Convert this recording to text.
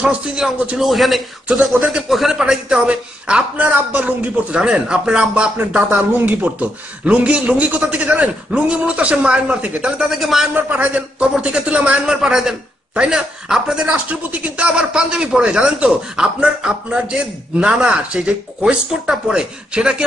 সংস্কৃতির অঙ্গ ছিল ওখানে, তো ওদেরকে ওখানে পাঠিয়ে দিতে হবে। আপনার আব্বা লুঙ্গি পরতো জানেন? আপনার আব্বা, আপনার দাদা লুঙ্গি পরতো। লুঙ্গি লুঙ্গি কোথা থেকে জানেন? লুঙ্গি মূলত আসে মায়ানমার থেকে। তাহলে তাদেরকে মায়ানমার পাঠাই দেন, কবর থেকে তুলে মায়ানমার পাঠাই দেন, তাই না? আপনাদের রাষ্ট্রপতি কিন্তু আবার পাঞ্জাবি পরে, জানেন তো? আপনার আপনার যে নানা, সে যে কোয়েস্কোটটা পরে সেটাকে।